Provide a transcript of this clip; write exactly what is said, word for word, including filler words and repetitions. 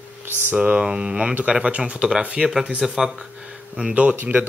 Să, în momentul în care facem o fotografie, practic se fac în două, timp de